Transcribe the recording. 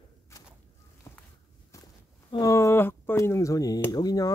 아, 학바위 능선이 여기냐?